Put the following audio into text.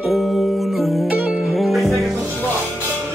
Uno.